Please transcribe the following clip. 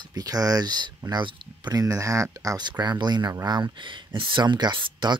Because when I was putting in the hat, I was scrambling around and some got stuck.